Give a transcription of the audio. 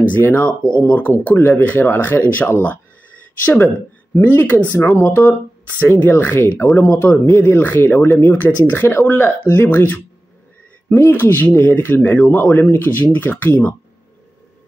مزيانه واموركم كلها بخير وعلى خير ان شاء الله. شباب، ملي كنسمعوا موتور 90 ديال الخيل اولا موتور 100 ديال الخيل اولا 130 ديال الخيل اولا اللي بغيتو، منين كيجينا هذيك المعلومة اولا منين كتجينا ديك القيمة؟